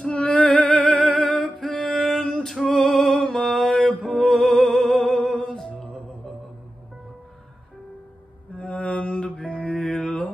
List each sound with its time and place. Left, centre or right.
0.0 s music: left
1.2 s a sound: left
1.6 s music: centre
3.6 s mantra: centre
4.2 s music: centre
5.4 s a capella: centre
5.8 s music: centre
8.5 s mantra: left
9.8 s mantra: left